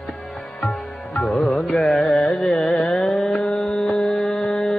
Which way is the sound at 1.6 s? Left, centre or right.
Centre.